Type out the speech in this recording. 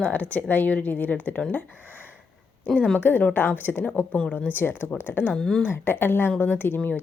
അരച്ച് ഇതാ ഈ ഒരു രീതിയിൽ എടുത്തിട്ടുണ്ട്. ഇനി നമുക്ക് ഇതിലോട്ട് ആവശ്യത്തിന് ഉപ്പും കൂടെ ഒന്ന് ചേർത്ത് കൊടുത്തിട്ട് നന്നായിട്ട് എല്ലാം കൂടെ ഒന്ന് തിരുമ്മി.